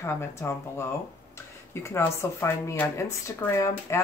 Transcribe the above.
Comment down below. You can also find me on Instagram